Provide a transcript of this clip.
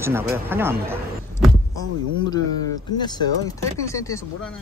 오셨나봐요. 환영합니다. 용무를 끝냈어요. 타이핑 센터에서 뭘 하나?